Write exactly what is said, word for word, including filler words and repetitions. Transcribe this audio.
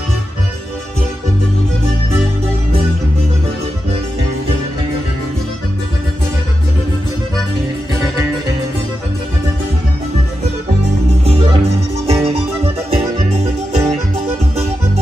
(no speech)